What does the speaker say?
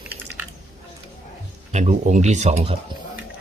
มาดูองค์ที่สองครับ